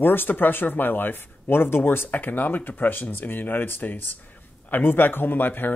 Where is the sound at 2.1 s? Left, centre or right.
Left.